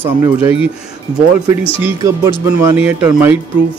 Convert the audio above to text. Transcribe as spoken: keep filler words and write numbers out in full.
सामने हो जाएगी। Wall fitting steel cupboards बनवानी है, टर्माइट प्रूफ।